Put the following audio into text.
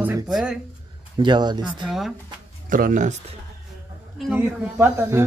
No se puede. Ya valiste. Ajá. Tronaste. Y disculpa también.